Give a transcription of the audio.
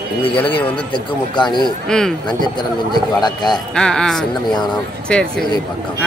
இந்த எழுகை வந்து தெற்கு முக்காணி, நஞ்சத்திரம் நெஞ்சைக்கு வடக்க, சின்னமையானம். சரி சரி. பக்கம்.